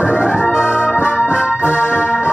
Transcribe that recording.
(no speech)